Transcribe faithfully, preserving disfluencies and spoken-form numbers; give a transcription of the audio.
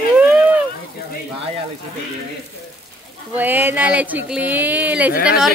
Vaya, le hiciste bien. Buena, Lechiclí, le hiciste mejor.